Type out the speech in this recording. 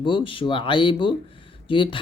শুআইবু। যদি।